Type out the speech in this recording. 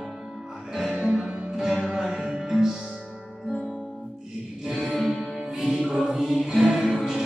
A Éva měla jen list. I kdyby výkovník.